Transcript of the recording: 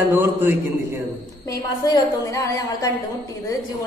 ഓർത്ത് വെക്കുന്നില്ല. മെയ് മാസം 21-നാണ് ഞങ്ങൾ കണ്ടുമുട്ടിയത്. ജൂൺ